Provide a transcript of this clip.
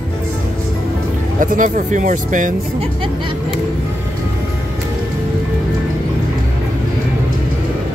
That's enough for a few more spins.